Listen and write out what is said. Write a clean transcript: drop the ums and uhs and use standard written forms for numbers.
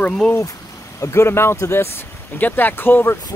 Remove a good amount of this and get that culvert.